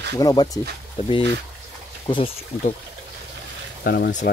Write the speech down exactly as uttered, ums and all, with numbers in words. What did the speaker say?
Bukan obat sih, tapi khusus untuk tanaman selada.